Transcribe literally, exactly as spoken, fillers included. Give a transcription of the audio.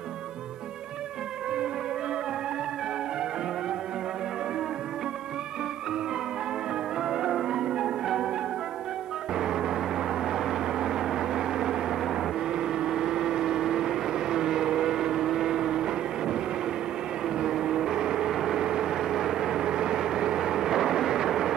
(no speech)